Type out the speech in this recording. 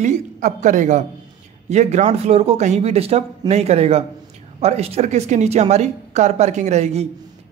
Up करेगा, ये ground floor को कहीं भी डिस्टर्ब नहीं करेगा। और स्टेयरकेस के नीचे हमारी कार पार्किंग रहेगी।